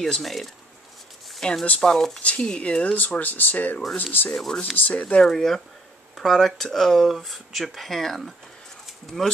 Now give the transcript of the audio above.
Is made. And this bottle of tea is, where does it say it? Where does it say it? Where does it say it? There we go. Product of Japan. Most